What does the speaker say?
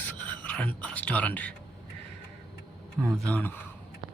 Restaurant അതാണ്.